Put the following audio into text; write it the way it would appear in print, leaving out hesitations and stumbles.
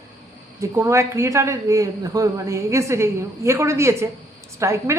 যে কোনো এক ক্রিয়েটারের মানে এগেনস্টে ইয়ে করে দিয়েছে, স্ট্রাইক মেরে।